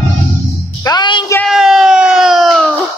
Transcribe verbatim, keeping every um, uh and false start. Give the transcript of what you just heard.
Thank you.